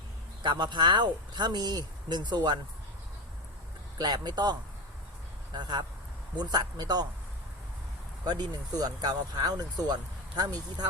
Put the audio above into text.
กาบมะพร้าวถ้ามี1ส่วน แกลบไม่ต้อง นะครับ มูลสัตว์ไม่ต้อง ก็ดิน1ส่วนกาบมะพร้าว1ส่วน ถ้ามีขี้เถ้า